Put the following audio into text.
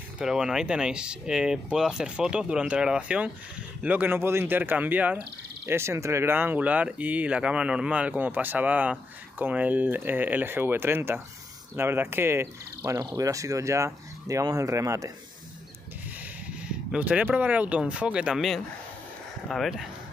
Pero bueno, ahí tenéis. Puedo hacer fotos durante la grabación. Lo que no puedo intercambiar es entre el gran angular y la cámara normal, como pasaba con el LG V30. La verdad es que, bueno, hubiera sido ya, digamos, el remate. Me gustaría probar el autoenfoque también. A ver.